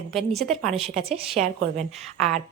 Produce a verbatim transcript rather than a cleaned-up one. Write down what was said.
নিজেদের মানুষের কাছে শেয়ার করবেন। আর।